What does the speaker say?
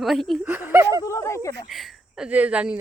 ভাই। যে জানি না।